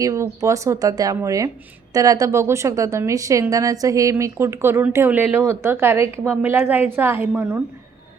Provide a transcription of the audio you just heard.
उपवास होता त्यामुळे. तर आता बघू शकता तुम्ही, शेंगदाण्याचं हे मी कूट करून ठेवलेलं होतं, कारण की मम्मीला जायचं आहे म्हणून.